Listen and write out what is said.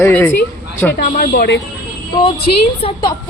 সেটা আমার বরের। তো জিন্স আর টপ।